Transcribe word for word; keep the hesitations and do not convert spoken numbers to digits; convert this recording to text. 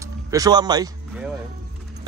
Fechou a arma aí.